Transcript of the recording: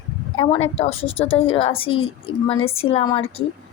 এমন একটা অসুস্থতায় আছি, মানে ছিলাম আর কি।